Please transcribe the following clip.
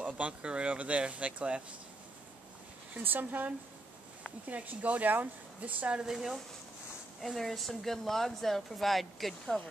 A bunker right over there that collapsed. And sometimes you can actually go down this side of the hill, and there is some good logs that will provide good cover.